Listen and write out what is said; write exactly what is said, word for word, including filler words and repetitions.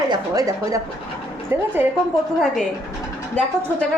এই দেখো, এই দেখো, এই দেখো, দেখেছো এরকম করতে থাকে। দেখো ছোচাটা।